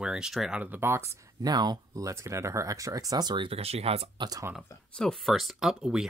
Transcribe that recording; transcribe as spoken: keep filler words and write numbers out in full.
Wearing straight out of the box. Now, let's get into her extra accessories because she has a ton of them. So first up, we